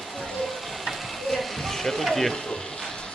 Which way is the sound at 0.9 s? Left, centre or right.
Centre.